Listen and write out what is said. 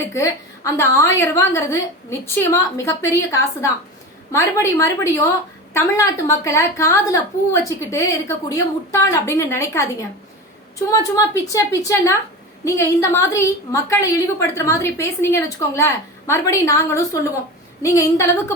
அந்த 1000 ரூபாங்கிறது நிச்சயமா மிகப்பெரிய காசுதான். மறுபடியும் மறுபடியும் தமிழ்நாட்டு மக்களை காதுல பூ வச்சுக்கிட்டு இருக்கக்கூடிய முட்டாள் அப்படின்னு நினைக்காதீங்க. சும்மா சும்மா பிச்சை பிச்சைன்னா நீங்க இந்த மாதிரி மக்களை இழிவுபடுத்துற மாதிரி பேசுனீங்கன்னு வச்சுக்கோங்களேன், மறுபடியும் நாங்களும் சொல்லுவோம். நீங்க இந்த அளவுக்கு.